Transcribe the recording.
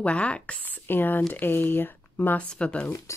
Wax and a Mosfa boat.